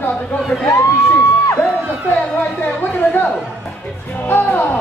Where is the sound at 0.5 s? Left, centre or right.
Centre.